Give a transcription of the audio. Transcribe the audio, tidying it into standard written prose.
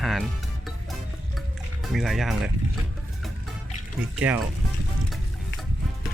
หาร มีหลายอย่างเลย มีแก้ว